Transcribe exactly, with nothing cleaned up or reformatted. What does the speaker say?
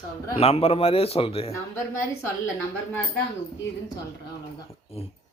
சொல்கிறேன். நம்புற மாதிரியே சொல்கிறேன். நம்பர் மாதிரி சொல்லல, நம்பர் மாதிரி தான் அங்கே விற்கிதுன்னு சொல்கிறேன், அவ்வளோதான். ம்.